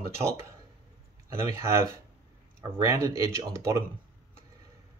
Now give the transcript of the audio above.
The top, and then we have a rounded edge on the bottom.